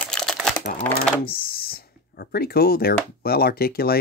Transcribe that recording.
The arms are pretty cool. They're well articulated.